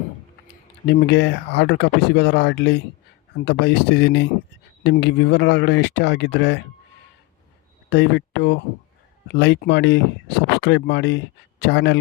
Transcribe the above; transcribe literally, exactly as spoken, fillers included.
ನಿಮಗೆ order copy ಸಿಗೋ ಥರ ಆಗಲಿ ಅಂತ ಬಯಸ್ತಿದ್ದೀನಿ. ನಿಮಗೆ ವಿವರಗಳು ಇಷ್ಟ ಆಗಿದ್ದರೆ ದಯವಿಟ್ಟು ಲೈಕ್ ಮಾಡಿ, ಸಬ್ಸ್ಕ್ರೈಬ್ ಮಾಡಿ ಚಾನೆಲ್.